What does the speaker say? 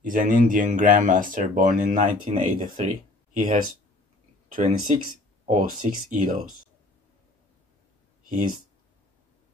Is an Indian Grandmaster born in 1983. He has 2606 Elos. He is.